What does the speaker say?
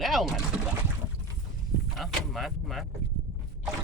แล้วงั้นว่า เอ้า มัน